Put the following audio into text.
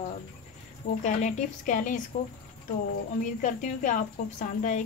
वो कह लें, टिप्स कह लें इसको। तो उम्मीद करती हूँ कि आपको पसंद आएगी।